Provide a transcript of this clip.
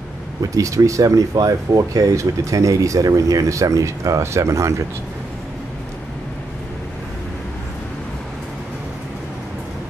With these 375 4Ks with the 1080s that are in here and the 7700s.